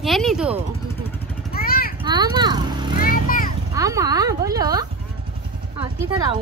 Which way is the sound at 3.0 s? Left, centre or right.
Left.